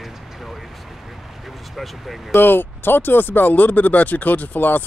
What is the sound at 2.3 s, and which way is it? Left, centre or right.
Speech, left.